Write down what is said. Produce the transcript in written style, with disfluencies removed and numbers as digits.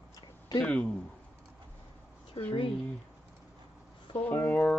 2, 3, 4.